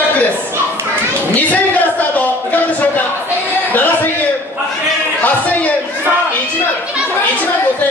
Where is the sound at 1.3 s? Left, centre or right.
Left.